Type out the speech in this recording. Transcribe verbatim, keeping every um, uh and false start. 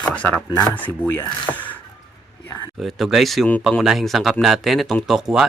Masarap na sibuyas. Yan. So ito guys, yung pangunahing sangkap natin, itong tokwa.